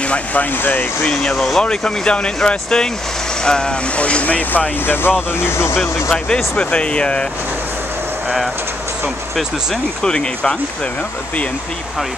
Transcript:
You might find a green and yellow lorry coming down, interesting. Or you may find rather unusual buildings like this with some businesses in, including a bank. There we have a BNP Paribas.